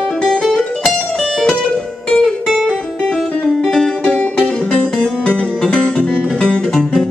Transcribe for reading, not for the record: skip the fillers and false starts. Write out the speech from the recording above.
(no speech)